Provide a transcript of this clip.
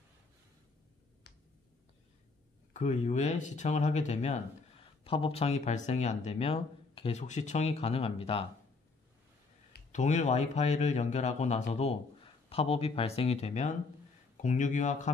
그 이후에 시청을 하게 되면 팝업 창이 발생이 안되며 계속 시청이 가능합니다. 동일 와이파이를 연결하고 나서도 팝업이 발생이 되면 공유기와